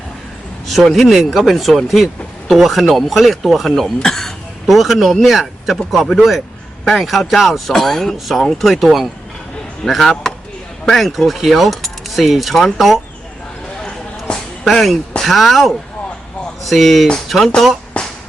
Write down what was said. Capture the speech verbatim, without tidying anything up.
ส่วนที่หนึ่งก็เป็นส่วนที่ตัวขนมเขาเรียกตัวขนม ตัวขนมเนี่ยจะประกอบไปด้วยแป้งข้าวเจ้าสอง สองถ้วยตวงนะครับ แป้งถั่วเขียว สี่ ช้อนโต๊ะ แป้งเท้า สี่ ช้อนโต๊ะ